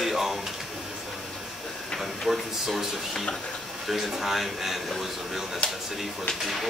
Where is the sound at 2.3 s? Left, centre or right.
Centre.